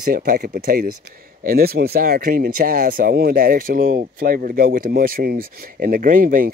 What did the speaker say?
Pack of potatoes. And this one's sour cream and chives, so I wanted that extra little flavor to go with the mushrooms and the green bean.